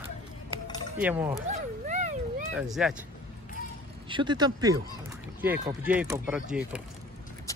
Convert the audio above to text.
Йому зять. Що ти там пив? Джейкоб, Джейкоб, брат Джейкоб.